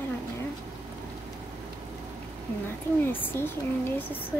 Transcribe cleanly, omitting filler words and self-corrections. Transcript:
I don't know. Nothing to see here, and there's this little